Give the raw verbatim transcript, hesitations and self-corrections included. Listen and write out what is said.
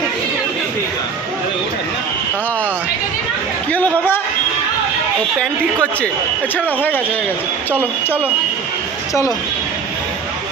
হ্যাঁ, কী হলো বাবা? ও প্যান্ট ঠিক করছে। এছাড়া হয়ে গেছে, হয়ে গেছে, চলো চলো চলো।